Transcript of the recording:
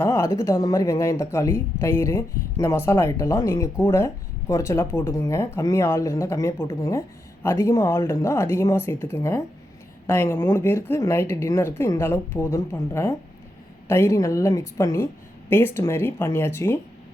அதுக்கு தகுந்த மாதிரி வெங்காயம், தக்காளி, தயிர், இந்த மசாலா ஐட்டம்லாம் நீங்கள் கூட குறைச்சலாக போட்டுக்கோங்க. கம்மியாக ஆள் இருந்தால் கம்மியாக போட்டுக்கோங்க, அதிகமாக ஆள் இருந்தால் அதிகமாக சேர்த்துக்குங்க. நான் எங்கள் 3 பேருக்கு நைட்டு டின்னருக்கு இந்த அளவுக்கு போதும்னு பண்ணுறேன். தயிர் நல்லா மிக்ஸ் பண்ணி பேஸ்ட் மாதிரி பண்ணியாச்சு.